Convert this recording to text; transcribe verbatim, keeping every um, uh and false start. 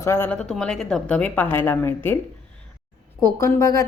पावसाळा झाला तर तुम्हाला इथे धबधबे पाहायला मिळतील. कोकण भागात.